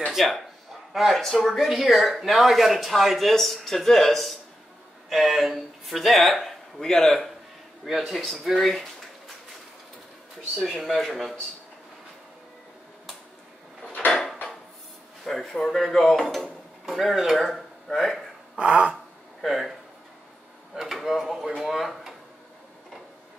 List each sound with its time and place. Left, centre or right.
0.1 s speech: centre
8.0 s speech: centre
10.5 s speech: centre
15.4 s speech: centre
18.6 s a sound: right
19.4 s speech: centre
20.7 s speech: centre